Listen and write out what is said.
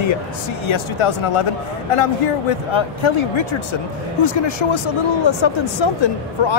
CES 2011, and I'm here with Kelly Richardson, who's going to show us a little something something for